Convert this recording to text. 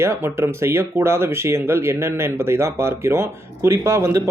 மற்றும் செய்யக்கூடாத விஷயங்கள் என்னென்ன என்பதை தான் பார்க்கிறோம். குறிப்பாக வந்து.